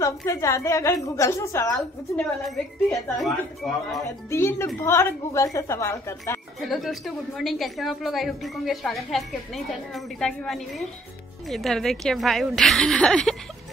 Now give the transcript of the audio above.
सबसे ज्यादा अगर गूगल से सवाल पूछने वाला व्यक्ति है तो अंकित कुमार है। दिन भर गूगल से सवाल करता है। हेलो दोस्तों, गुड मॉर्निंग, कैसे हो आप लोग? I hope ठीक होंगे। स्वागत है आपके अपने ही चैनल अमृता की वाणी में। इधर देखिए भाई उठा रहा है।